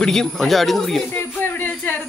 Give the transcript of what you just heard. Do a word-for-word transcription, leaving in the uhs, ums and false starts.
പിടിക്കും, അവൻ ചാടി പിടിക്കും. ഇപ്പൊ എവിടെയാ വെച്ചായിരുന്നു?